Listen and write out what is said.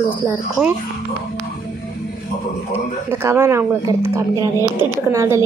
இருக்கும். இந்த கவர் நான் உங்களுக்கு எடுத்து காமிக்கிறேன். அதை எடுத்துகிட்டு இருக்கனால.